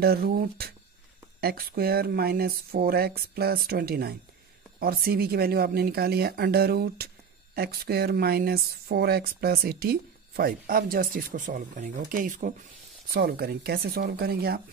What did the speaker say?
Under root x square minus 4x plus 29 और C B की value आपने निकाली है under root x square minus 4x plus 85। अब जस्ट इसको सॉल्व करेंगे। ओके, इसको सॉल्व करेंगे। कैसे सॉल्व करेंगे आप?